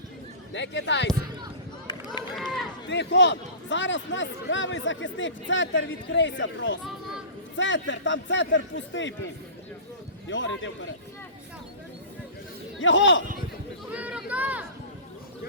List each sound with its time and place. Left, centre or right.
0.5 s a man's voice: left
1.9 s run: centre
2.3 s run: centre
2.9 s a man's voice: left
10.2 s a man's voice: left
12.8 s a man's voice: left
13.9 s speech: centre